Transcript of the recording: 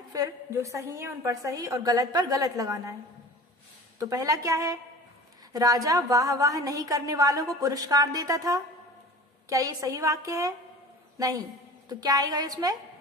फिर जो सही है उन पर सही और गलत पर गलत लगाना है। तो पहला क्या है? राजा वाह वाह नहीं करने वालों को पुरस्कार देता था। क्या ये सही वाक्य है? नहीं। तो क्या आएगा इसमें?